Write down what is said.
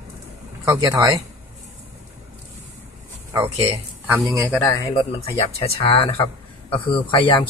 เข้าเกียร์ถอย โอเคทำยังไงก็ได้ให้รถมันขยับช้าๆนะครับ ก็คือพยายาม